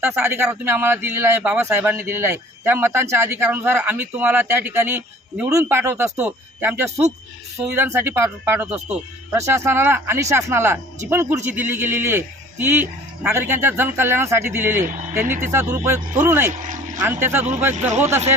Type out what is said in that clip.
मताचा अधिकार तुम्ही आम्हाला दिलेला आहे, बाबासाहेबांनी दिलेला आहे. त्या मतांच्या अधिकारानुसार आम्ही तुम्हाला त्या ठिकाणी निवडून पाठवत असतो. ते आमच्या सुख सुविधांसाठी पाठवत असतो. प्रशासनाला आणि शासनाला जी पण खुर्ची दिली गेलेली आहे ती नागरिकांच्या जनकल्याणासाठी दिलेली आहे. त्यांनी तिचा दुरुपयोग करू नये आणि त्याचा दुरुपयोग जर होत असेल.